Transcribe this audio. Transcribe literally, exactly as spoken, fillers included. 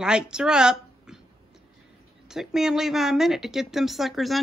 Lights are up. Took me and Levi a minute to get them suckers on.